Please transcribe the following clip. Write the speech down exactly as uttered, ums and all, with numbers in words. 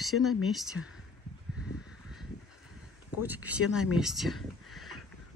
Все на месте. Котики все на месте.